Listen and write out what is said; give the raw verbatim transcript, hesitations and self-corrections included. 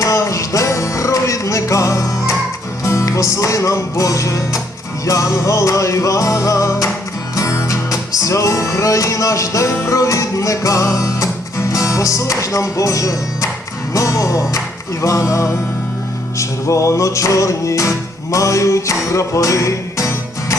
Жде провідника, посли нам, Боже, Янгола Івана. Вся Україна жде провідника, посли ж нам, Боже, нового Івана. Червоно-чорні мають прапори.